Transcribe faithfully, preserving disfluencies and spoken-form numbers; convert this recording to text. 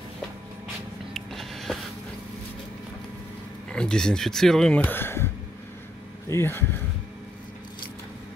Дезинфицируем их и.